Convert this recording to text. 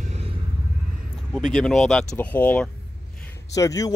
We'll be giving all that to the hauler. So if you